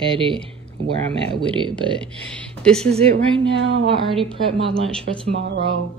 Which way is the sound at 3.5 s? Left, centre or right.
Right.